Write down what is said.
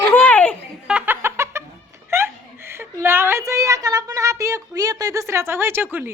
होय, लावायचं एकाला पण हात येतोय दुसऱ्याचा. होय चकुली.